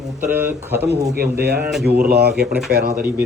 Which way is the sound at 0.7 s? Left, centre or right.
Right.